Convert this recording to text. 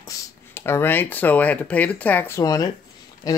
All right, so I had to pay the tax on it. And